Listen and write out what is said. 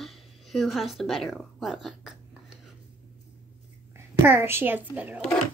Who has the better wet look? Her, she has the better look.